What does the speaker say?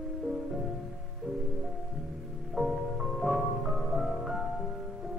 (no speech)